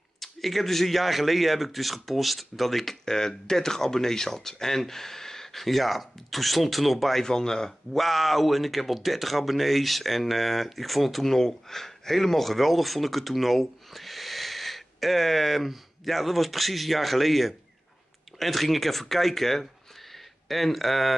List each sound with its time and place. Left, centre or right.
0.2 s a man's voice: centre
7.2 s speech: left
7.9 s speech: centre